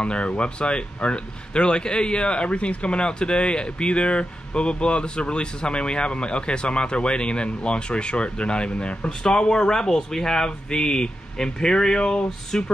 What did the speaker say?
On their website, or they're like, hey, yeah, everything's coming out today, be there, blah blah blah, this is the release, is how many we have. I'm like, okay, so I'm out there waiting, and then long story short, they're not even there. From Star Wars Rebels, we have the Imperial Super